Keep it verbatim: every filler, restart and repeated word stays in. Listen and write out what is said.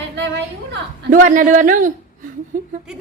ได้ไว้อยู่เนาะ เดือนนะเดือนหนึง